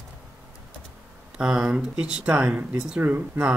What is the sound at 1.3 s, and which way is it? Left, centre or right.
Speech, centre.